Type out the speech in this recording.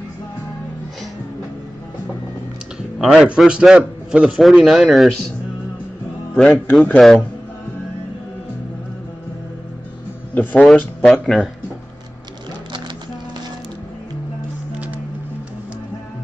All right, first up for the 49ers, Brent Guko, DeForest Buckner.